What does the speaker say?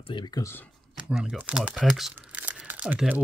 There, because we've only got 5 packs. That.